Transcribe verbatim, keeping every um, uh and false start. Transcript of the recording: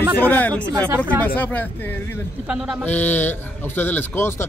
La, la próxima zafra, este líder. El panorama. Eh, a ustedes les consta.